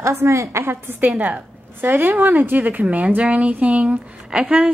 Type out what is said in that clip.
Also, I have to stand up. So I didn't want to do the commands or anything. I kind of